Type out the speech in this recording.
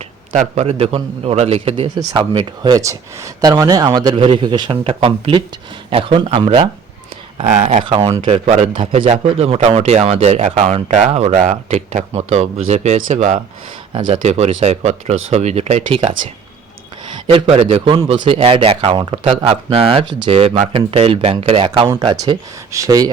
তারপরে দেখুন ওরা লিখে দিয়েছে সাবমিট হয়েছে, তার মানে আমাদের ভেরিফিকেশনটা কমপ্লিট। এখন আমরা অ্যাকাউন্টের পরের ধাপে যাব। তো মোটামুটি আমাদের অ্যাকাউন্টটা ওরা ঠিকঠাক মতো বুঝে পেয়েছে বা জাতীয় পরিচয়পত্র, ছবি দুটাই ঠিক আছে। এরপরে দেখুন বলছে অ্যাড অ্যাকাউন্ট, অর্থাৎ আপনার যে মার্কেন্টাইল ব্যাংকের অ্যাকাউন্ট আছে সেই।